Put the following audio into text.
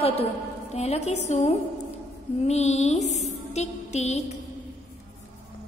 હતું. તો એ લખીશું, miss tick tick.